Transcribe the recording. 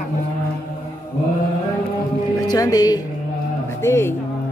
Mbak Janti. Mbak Ti.